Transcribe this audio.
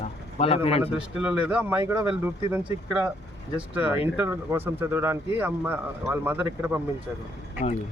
వాళ్ళ లేదు, మన దృష్టిలో లేదు. అమ్మాయి కూడా వెల్దుర్తి నుంచి ఇక్కడ జస్ట్ ఇంటర్ కోసం చదవడానికి అమ్మ వాళ్ళ మదర్ ఇక్కడ పంపించారు. అవును.